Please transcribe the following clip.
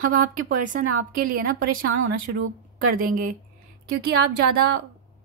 अब आपके पर्सन आपके लिए ना परेशान होना शुरू कर देंगे, क्योंकि आप ज़्यादा।